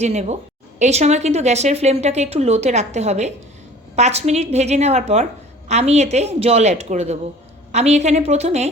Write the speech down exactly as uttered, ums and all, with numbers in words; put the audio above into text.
নেব। এই সময় কিন্তু গ্যাসের ফ্লেমটাকে একটু লোতে রাখতে হবে। পাঁচ মিনিট ভেজে নেওয়ার পর আমি এতে জল অ্যাড করে দেবো। আমি এখানে প্রথমে।